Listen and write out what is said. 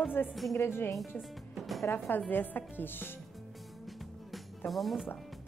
Todos esses ingredientes para fazer essa quiche. Então vamos lá.